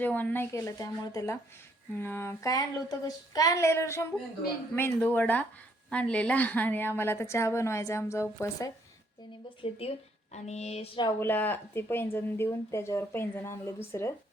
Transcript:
जेवण नाही केलं, त्यामुळे त्याला काय आणलं होतं काय आणलेलं रे शंभू? मेंदू वडा आणलेला. आणि आम्हाला आता चहा बनवायचा, आमचा उपवास आहे. त्याने बसले देऊन आणि श्रावूला ते पैंजण देऊन त्याच्यावर पैंजण आणलं दुसरं.